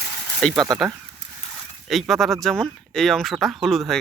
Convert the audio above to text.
এই পাতাটার যেমন এই অংশটা হলুদ হয়ে।